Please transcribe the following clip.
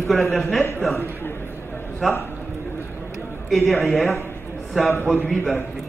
Nicolas de la Genette, ça. Et derrière, ça a produit.